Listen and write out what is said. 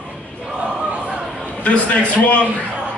This next one.